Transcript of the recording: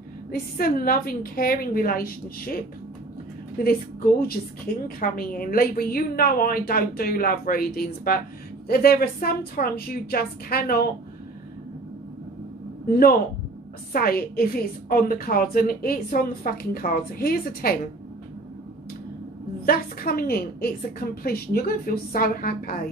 This is a loving, caring relationship with this gorgeous king coming in. Libra, you know I don't do love readings, but there are sometimes you just cannot not say it if it's on the cards, and it's on the fucking cards. Here's a 10. That's coming in. It's a completion. You're going to feel so happy.